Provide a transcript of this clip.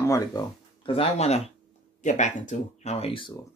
More to go because I want to get back into how I used to look.